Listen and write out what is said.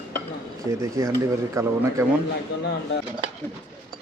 খেয়ে দেখি হান্ডি বাড়ির কালো বোনা কেমন।